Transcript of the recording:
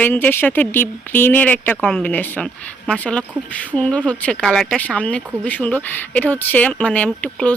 অরেঞ্জের সাথে ডিপ গ্রিনের একটা কম্বিনেশন, মাশাআল্লাহ খুব সুন্দর হচ্ছে কালারটা, সামনে খুবই সুন্দর। এটা হচ্ছে মানে আমি একটু ক্লোজ।